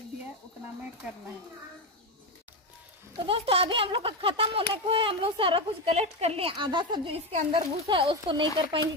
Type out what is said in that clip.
दिया उतना में करना है। तो दोस्तों अभी हम लोग का खत्म होने को है, हम लोग सारा कुछ कलेक्ट कर लिए। आधा सब जो इसके अंदर घुसा है उसको नहीं कर पाएंगे।